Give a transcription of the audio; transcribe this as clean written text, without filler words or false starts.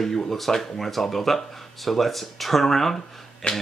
You what it looks like when it's all built up. So let's turn around.